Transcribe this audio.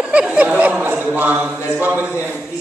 The other one was the one, there's one with him.